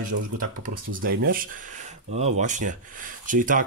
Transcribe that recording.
Że już go tak po prostu zdejmiesz. No właśnie. Czyli tak.